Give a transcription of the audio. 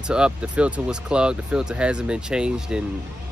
Up, the filter was clogged. The filter hasn't been changed in